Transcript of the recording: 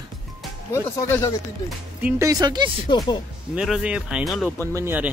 म त सकाइसकेँ तिनटै। तिनटै सकिस्? मेरो चाहिँ फाइनल ओपन पनि अरे।